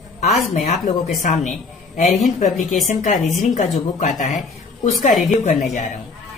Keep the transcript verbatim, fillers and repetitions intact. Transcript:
आज मैं आप लोगों के सामने एरिहंत पब्लिकेशन का रीजनिंग का जो बुक आता है उसका रिव्यू करने जा रहा हूँ।